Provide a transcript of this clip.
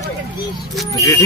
Greeting.